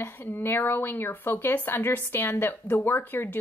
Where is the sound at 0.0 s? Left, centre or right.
Left.